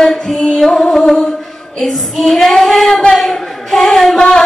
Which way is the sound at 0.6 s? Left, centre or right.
Centre.